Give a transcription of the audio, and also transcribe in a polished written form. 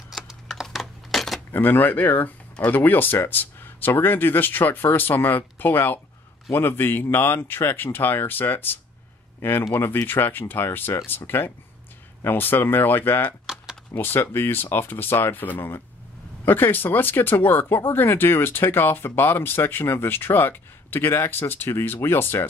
And then right there are the wheel sets. So we're going to do this truck first, so I'm going to pull out one of the non-traction tire sets and one of the traction tire sets, okay? And we'll set them there like that. We'll set these off to the side for the moment. Okay, so let's get to work. What we're going to do is take off the bottom section of this truck to get access to these wheel sets.